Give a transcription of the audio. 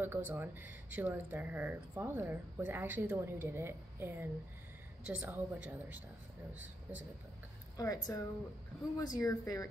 It goes on, she learns that her father was actually the one who did it, and just a whole bunch of other stuff. It was a good book. Alright, so who was your favorite